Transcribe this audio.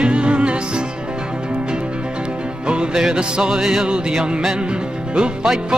Oh, they're the soiled young men who fight for.